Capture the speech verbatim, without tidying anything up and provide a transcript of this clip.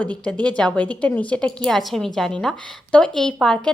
ওদিকটা দিয়ে যাবো। এদিকটা নিচেটা কি আছে আমি জানি না। তো এই পার্কের।